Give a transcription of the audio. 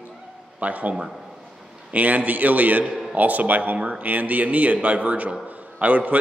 by Homer, and the Iliad, also by Homer, and the Aeneid by Virgil. I would put